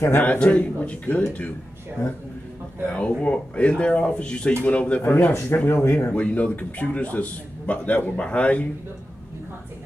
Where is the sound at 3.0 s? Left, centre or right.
Centre.